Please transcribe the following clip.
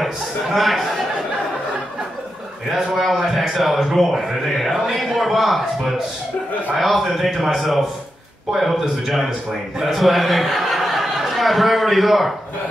Nice. That's why all my tax dollars going. I don't need more bombs, but I often think to myself, boy, I hope this vagina's clean. That's what I think. That's what my priorities are.